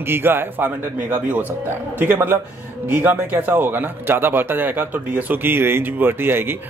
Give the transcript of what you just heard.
Giga है, 500 mega भी हो सकता है, ठीक है। मतलब गीगा में कैसा होगा ना, ज़्यादा बढ़ता जाएगा तो DSO की रेंज भी बढ़ती जाएगी।